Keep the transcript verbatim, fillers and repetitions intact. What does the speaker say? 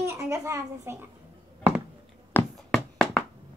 I guess I have to sing it.